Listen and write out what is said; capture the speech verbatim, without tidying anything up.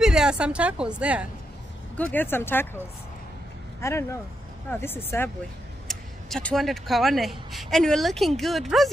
There are some tacos there. Go get some tacos. I don't know. Oh, this is Subway. Tuende tukaone. And we're looking good. Rosie.